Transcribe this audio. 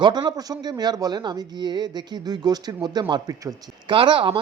ঘটনা প্রসঙ্গে মেয়র বলেন, আমি গিয়ে দেখি দুই গোষ্ঠীর মধ্যে মারপিট চলছে। কারা।